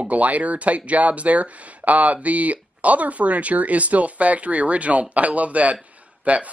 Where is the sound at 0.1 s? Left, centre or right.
Right.